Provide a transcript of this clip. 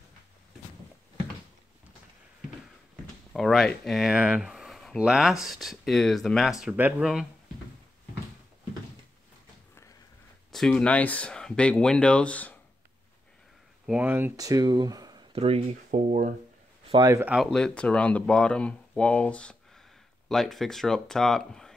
All right, and last is the master bedroom. Two nice big windows. 1, 2, 3, 4, 5 outlets around the bottom walls. Light fixture up top.